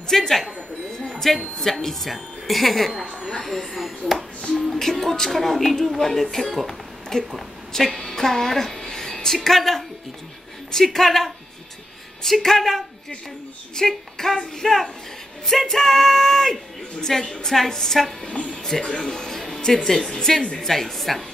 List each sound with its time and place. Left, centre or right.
0.1 s a woman's voice: centre
0.9 s a sound: centre
1.6 s a woman's voice: centre
3.7 s chopping: centre
4.7 s a woman's voice: centre
6.7 s music: centre
7.7 s a woman's voice: centre
17.9 s chopping: centre
18.4 s a woman's voice: left
20.5 s a woman's voice: centre